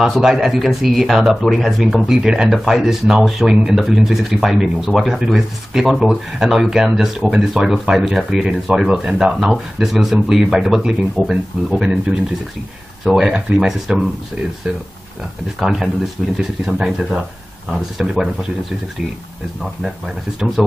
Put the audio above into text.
So guys, as you can see, the uploading has been completed and the file is now showing in the Fusion 360 file menu. So what you have to do is just click on close, and now you can just open this SolidWorks file which you have created in SolidWorks, and now this will simply by double clicking will open in Fusion 360. So actually my system is I just can't handle this Fusion 360 sometimes, as the system requirement for Fusion 360 is not met by my system. So